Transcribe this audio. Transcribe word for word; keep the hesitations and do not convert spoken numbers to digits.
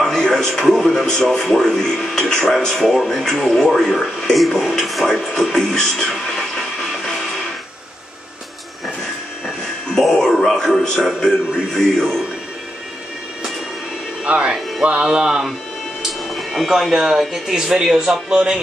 Has proven himself worthy to transform into a warrior able to fight the beast. More rockers have been revealed. Alright, well, um, I'm going to get these videos uploading.